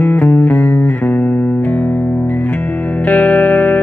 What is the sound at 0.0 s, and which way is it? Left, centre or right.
Music, left.